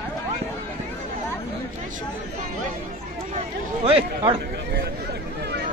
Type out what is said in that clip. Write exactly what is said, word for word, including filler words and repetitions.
ओए।